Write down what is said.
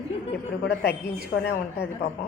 ఎప్పుడు కూడా తగ్గించుకొనే ఉంటుంది పాపం.